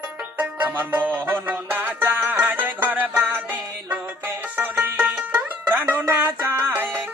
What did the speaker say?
আমার মোহন না চায় ঘর বাঁধিল কেশরী, প্রাণ না চায়।